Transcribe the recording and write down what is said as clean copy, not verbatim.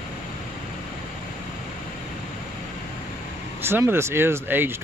Some of this is aged